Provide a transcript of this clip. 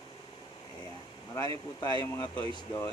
Ayan. Marami po tayong mga toys doon.